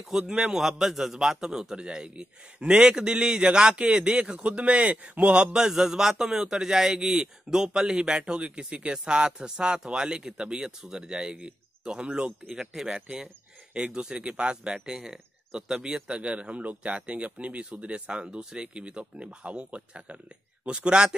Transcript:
खुद में, मोहब्बत जज्बातों में उतर जाएगी। नेक दिली जगा के देख खुद में, मोहब्बत जज्बातों में उतर जाएगी। दो पल ही बैठोगे किसी के साथ, साथ वाले की तबीयत सुधर जाएगी। तो हम लोग इकट्ठे बैठे हैं, एक दूसरे के पास बैठे हैं, तो तबीयत अगर हम लोग चाहते हैं कि अपनी भी सुधरे, दूसरे की भी, तो अपने भावों को अच्छा कर ले, मुस्कुराते।